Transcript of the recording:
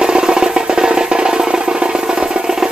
(no speech)